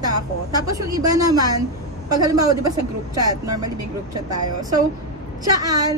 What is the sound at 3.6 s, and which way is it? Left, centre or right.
Speech, right.